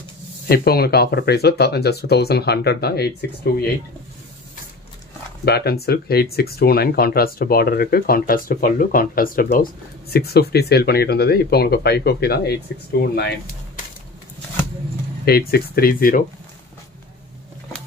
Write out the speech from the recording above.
இப்போ உங்களுக்கு ஆஃபர் ப்ரைஸில் ஜஸ்ட் 1100 தான். 8628 Pattern silk 8629 contrast border இருக்குது, கான்ட்ராஸ்ட் பல்லு, contrast blouse. 650 sale பண்ணிக்கிட்டு இருந்தது. இப்போ உங்களுக்கு 550 தான். 8629. 8630.